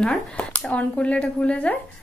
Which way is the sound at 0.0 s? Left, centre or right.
Centre.